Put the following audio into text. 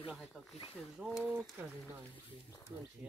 No hais tau kev tshuaj zoo kawg li no, tuaj nrhiav.